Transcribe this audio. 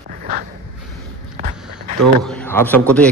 तो आप सबको तो।